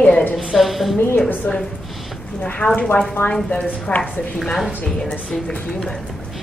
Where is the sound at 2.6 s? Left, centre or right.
Left.